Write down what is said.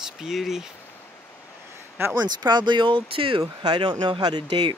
Beauty. That one's probably old too. I don't know how to date